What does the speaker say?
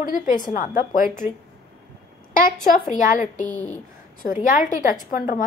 பேசலாம். அதுதான் poetry. Touch of reality. So reality touch பண்ணுற மாதிரி.